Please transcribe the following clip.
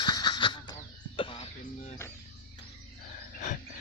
ปลาเต็มเลย